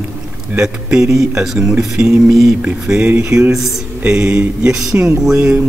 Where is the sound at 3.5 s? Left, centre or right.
Centre.